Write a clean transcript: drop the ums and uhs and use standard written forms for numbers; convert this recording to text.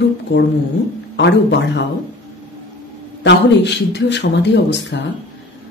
কর্ম আরো বাড়াও, তাহলে সিদ্ধি ও সমাধি অবস্থা।